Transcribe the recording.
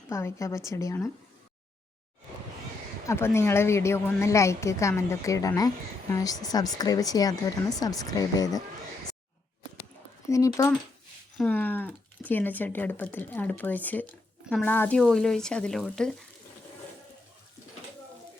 പാവയ്ക്ക പച്ചടിയാണ്. അപ്പോൾ നിങ്ങളെ വീഡിയോ ഒന്ന് ലൈക്ക് കമൻറ്റൊക്കെ ഇടണേ. സബ്സ്ക്രൈബ് ചെയ്യാത്തവരൊന്ന് സബ്സ്ക്രൈബ് ചെയ്ത്. ഇതിനിപ്പം ചീനച്ചട്ടി അടുപ്പ് വെച്ച് നമ്മൾ ആദ്യം ഓയിലൊഴിച്ച് അതിലോട്ട്.